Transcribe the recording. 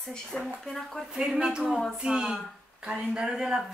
Ci siamo appena accorti Fermi tutti! Calendario della.